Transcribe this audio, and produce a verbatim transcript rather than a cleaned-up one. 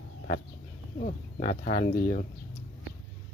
ผัด โอ้น่าทานดี